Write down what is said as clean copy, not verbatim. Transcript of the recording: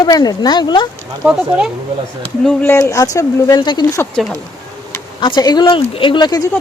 Branded না এগুলো? কত করে? ব্লুবেল আছে, ব্লুবেলটা কিন্তু সবচেয়ে ভালো। আচ্ছা, এগুলো কেজি কত?